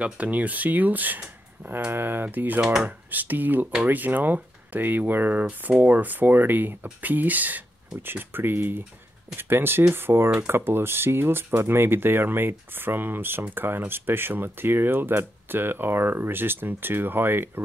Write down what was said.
Got the new seals. These are Stihl original. They were $4.40 a piece, which is pretty expensive for a couple of seals, but maybe they are made from some kind of special material that are resistant to high